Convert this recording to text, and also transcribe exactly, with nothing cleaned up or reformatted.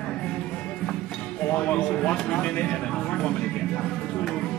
Or one three minute and then three one minute again.